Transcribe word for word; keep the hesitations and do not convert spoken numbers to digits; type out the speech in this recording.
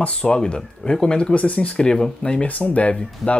Sólida, eu recomendo que você se inscreva na Imersão Dev da